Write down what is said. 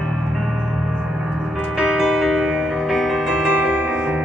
(no speech)